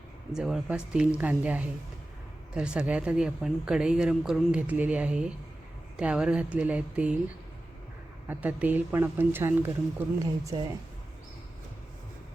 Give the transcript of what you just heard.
जवळपास 3 कांदे आहेत. तर सगळ्यात आधी आपण कढई गरम करून घेतलेली आहे, त्यावर घातलेलं आहे तेल. आता तेल पण आपण छान गरम करून घ्यायचं आहे.